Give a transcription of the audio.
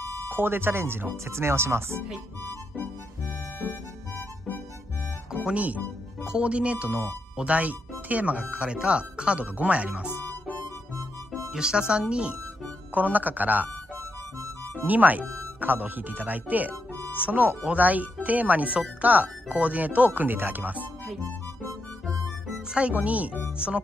コーデチャレンジの説明をします。はい。ここにコーディネートのお題、テーマが書かれたカードが5枚あります。吉田さんにこの中から2枚カードを引いていただいて、そのお題、テーマに沿ったコーディネートを組んでいただきます。はい。最後にその